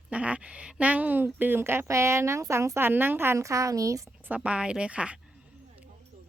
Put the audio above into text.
นะคะ นั่งดื่มกาแฟนั่งสังสรรค์นั่งทานข้าวนี้สบายเลยค่ะ